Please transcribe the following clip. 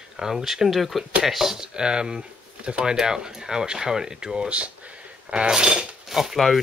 I'm just going to do a quick test to find out how much current it draws. Offload.